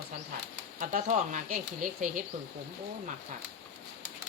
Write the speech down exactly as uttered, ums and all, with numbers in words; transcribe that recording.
สันทัดอัตตาทองนะแกงขี้เหล็กใส่เห็ดเผิ่งขมโอ้ยมากค่ะ